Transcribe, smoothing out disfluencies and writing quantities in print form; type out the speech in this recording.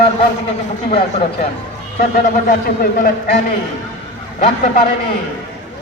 বলটিকে কিন্তু ক্লিয়ার করেছেন। 14 নম্বর জার্সি দলের অ্যানি রাখতে পারেনি।